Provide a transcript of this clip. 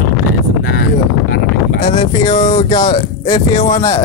This and that. Yeah. And if you want to.